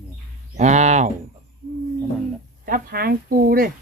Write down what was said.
อ้าว เท่านั้นแหละ จับหางปูเด้